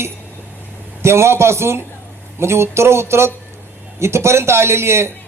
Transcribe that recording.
तेव्हापासून म्हणजे उत्तरोत्तर इथपर्यंत आलेली आहे.